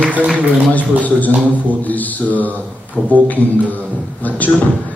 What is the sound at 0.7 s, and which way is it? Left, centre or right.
A man's voice, left.